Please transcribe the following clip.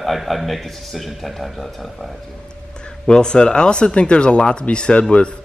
I'd make this decision 10 times out of 10 if I had to. Well said. I also think there's a lot to be said with